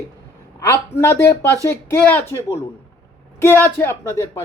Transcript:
আপনাদের পাশে কে আছে বলুন? কে আছে আপনাদের পাশে?